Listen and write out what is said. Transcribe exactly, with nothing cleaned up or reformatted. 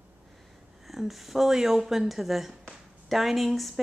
And fully open to the dining space.